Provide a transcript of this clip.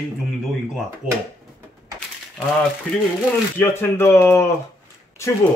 용도인 것 같고, 아, 그리고 요거는 기어 텐더 튜브.